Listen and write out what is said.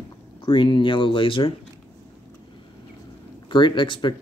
Green and yellow laser. Great